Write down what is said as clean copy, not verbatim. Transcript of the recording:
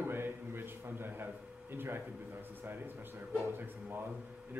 Way in which fungi have interacted with our society, especially our politics and laws, in